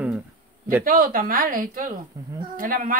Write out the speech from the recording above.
De todo, tamales y todo. Es la mamá.